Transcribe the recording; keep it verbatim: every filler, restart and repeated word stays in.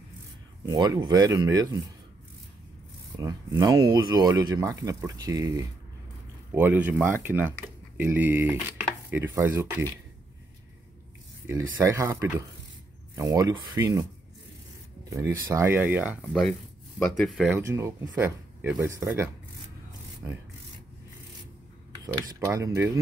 Um óleo velho mesmo, né? Não uso óleo de máquina porque o óleo de máquina, ele, ele faz o quê? Ele sai rápido. É um óleo fino. Então ele sai aí, vai bater ferro de novo com ferro. E aí vai estragar. Aí. Só espalho mesmo.